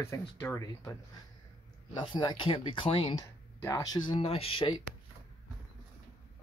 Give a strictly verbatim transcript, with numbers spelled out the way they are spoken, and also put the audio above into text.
Everything's dirty, but nothing that can't be cleaned. Dash is in nice shape.